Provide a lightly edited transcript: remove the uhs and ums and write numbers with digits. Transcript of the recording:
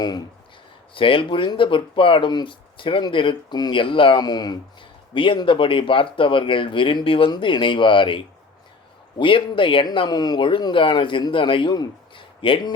செயல்புரிந்த பிற்பாடும் சிறந்திருக்கும் எல்லாமும் வியந்தபடி பார்த்தவர்கள் விரும்பி வந்து இணைவாரே. உயர்ந்த எண்ணமும் ஒழுங்கான சிந்தனையும் எண்ணி.